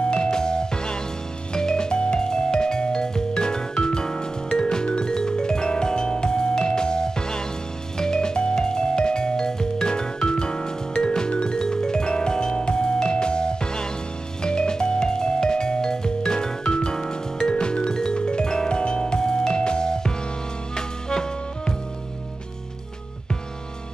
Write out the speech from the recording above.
(no speech)